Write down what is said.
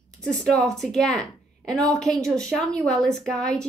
To start again. And Archangel Chamuel is guiding